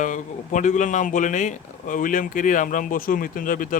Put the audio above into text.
পণ্ডিতগুলোর নাম বলে নেই: উইলিয়াম কেরি, রামরাম বসু, মৃত্যুঞ্জয় বিদ্যা।